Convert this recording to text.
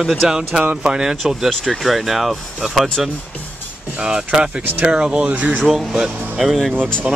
In the downtown financial district right now of Hudson. Traffic's terrible as usual, but everything looks phenomenal.